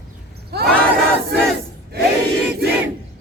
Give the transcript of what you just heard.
Parasız eğitim.